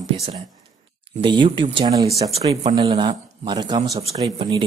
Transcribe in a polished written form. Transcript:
பேசுகிறேன். இந்த யூடியூப் சேனலுக்கு சப்ஸ்கிரைப் பண்ணலைன்னா மறக்காமல் சப்ஸ்கிரைப் பண்ணிவிடுங்க.